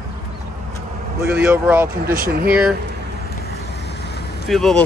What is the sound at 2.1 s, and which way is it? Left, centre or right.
Speech, right.